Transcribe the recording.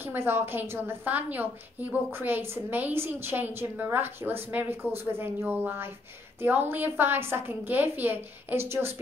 With Archangel Nathaniel, he will create amazing change and miraculous miracles within your life. The only advice I can give you is just